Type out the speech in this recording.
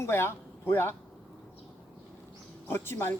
거야. 도약. 걷지 말고.